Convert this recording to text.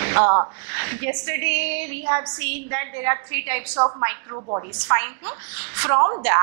Yesterday we have seen that there are three types of microbodies. Fine. From that,